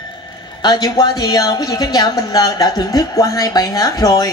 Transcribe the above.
Vừa qua thì quý vị khán giả mình đã thưởng thức qua hai bài hát rồi.